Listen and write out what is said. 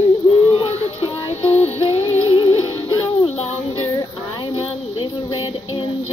Who was a trifle vain. No longer I'm a little red engine.